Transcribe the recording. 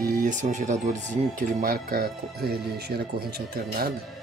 E esse é um geradorzinho que ele marca, ele gera corrente alternada.